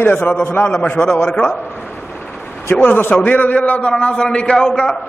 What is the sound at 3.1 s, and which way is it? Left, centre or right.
A man's voice, left.